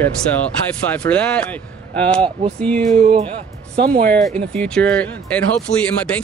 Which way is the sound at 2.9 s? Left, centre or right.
Right.